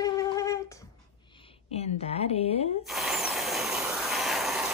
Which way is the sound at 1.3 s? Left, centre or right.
Centre.